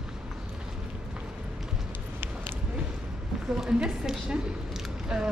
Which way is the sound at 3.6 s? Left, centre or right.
Centre.